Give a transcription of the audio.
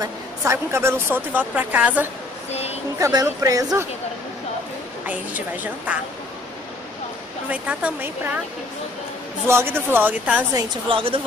Saio com o cabelo solto e volto pra casa com o cabelo preso. Aí a gente vai jantar. Aproveitar também pra vlog do vlog, tá, gente? Vlog do vlog.